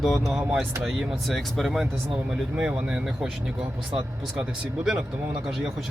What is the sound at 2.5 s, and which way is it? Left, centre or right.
Speech, centre.